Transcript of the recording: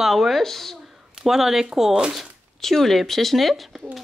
Flowers. What are they called? Tulips, isn't it?